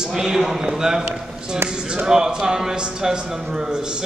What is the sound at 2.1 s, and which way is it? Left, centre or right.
A man's voice, centre.